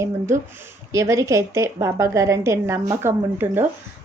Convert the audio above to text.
ముందు ఎవరికైతే బాబాగారు అంటే నమ్మకం ఉంటుందో.